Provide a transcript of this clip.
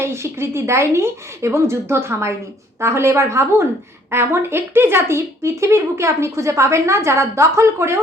স্বীকৃতি দেয়নি এবং যুদ্ধ থামায়নি। তাহলে এবার ভাবুন, এমন একটি জাতি পৃথিবীর বুকে আপনি খুঁজে পাবেন না যারা দখল করেও।